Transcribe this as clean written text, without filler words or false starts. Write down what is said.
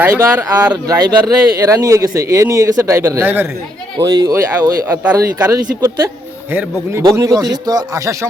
Driver আর driver রে এরা নিয়ে গেছে, এ নিয়ে গেছে ড্রাইভার রে। ড্রাইভার রে। ওই ওই ওই তার কারে রিসিভ করতে? হের ভগ্নিপতি। অসুস্থ আসার সময়।